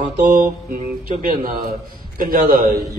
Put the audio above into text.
后都就变得更加的。